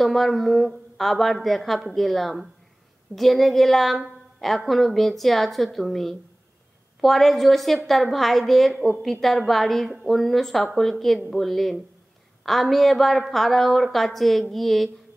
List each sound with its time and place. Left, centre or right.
0.0 s a woman's voice: centre